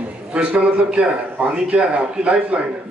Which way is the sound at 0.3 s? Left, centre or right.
Right.